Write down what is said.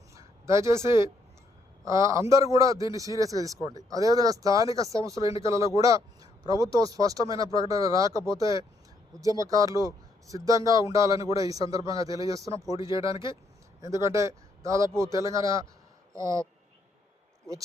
దయచేసి అందరూ కూడా దీన్ని సీరియస్గా తీసుకోండి. అదేవిధంగా స్థానిక సంస్థల ఎన్నికలలో కూడా ప్రభుత్వం స్పష్టమైన ప్రకటన రాకపోతే ఉద్యమకారులు సిద్ధంగా ఉండాలని కూడా ఈ సందర్భంగా తెలియజేస్తున్నాం పోటీ చేయడానికి. ఎందుకంటే దాదాపు తెలంగాణ.